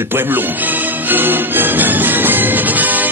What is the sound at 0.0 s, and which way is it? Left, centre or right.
Music, right.